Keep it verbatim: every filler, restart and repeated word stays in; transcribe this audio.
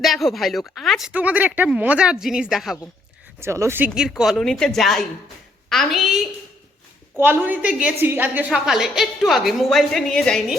দেখো ভাই লোক, আজ তোমাদের একটা মজার জিনিস দেখাবো। চলো শিগগির কলোনিতে যাই। আমি কলোনিতে গেছি আজকে সকালে, একটু আগে, মোবাইলটা নিয়ে যাইনি।